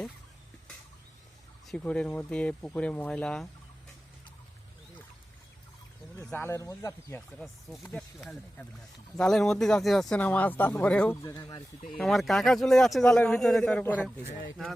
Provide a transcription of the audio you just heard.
শিকড়ের মধ্যে পুকুরে ময়লা। জালের মধ্যে যাতে কি আসছে? জালের মধ্যে যাচ্ছে যাচ্ছে না মাছ, তারপরেও আমার কাকা চলে যাচ্ছে জালের ভিতরে, তারপরে।